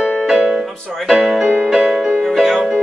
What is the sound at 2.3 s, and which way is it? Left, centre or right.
Music, centre.